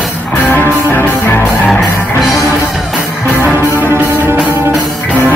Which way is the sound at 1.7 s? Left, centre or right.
Centre.